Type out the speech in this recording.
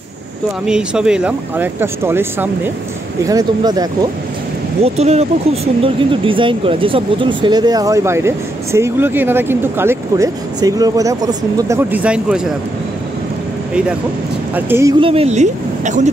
তো আমি এই সবে এলাম আর একটা স্টলের সামনে। এখানে তোমরা দেখো বোতলের ওপর খুব সুন্দর কিন্তু ডিজাইন করা, যেসব বোতল ফেলে দেওয়া হয় বাইরে সেইগুলোকে এনারা কিন্তু কালেক্ট করে সেইগুলোর ওপর দেখো কত সুন্দর দেখো ডিজাইন করেছে, দেখো এই দেখো। আর এইগুলো মেনলি এখন যে